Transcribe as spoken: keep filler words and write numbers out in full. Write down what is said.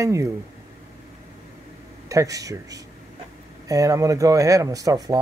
Menu textures. And I'm gonna go ahead, I'm gonna start flying.